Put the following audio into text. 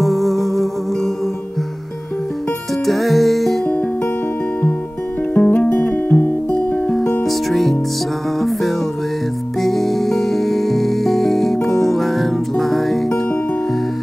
Today, the streets are filled with people and light.